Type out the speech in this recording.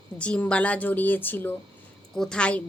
জিমবালা জড়িয়েছিল, কোথায়।